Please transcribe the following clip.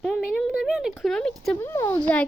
Ama benim burada bir yerde Kuromi kitabım olacak.